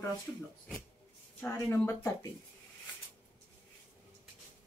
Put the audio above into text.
Contrast blouse. Saree number 13.